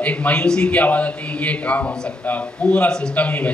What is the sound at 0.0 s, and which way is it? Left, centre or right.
A man's voice, left.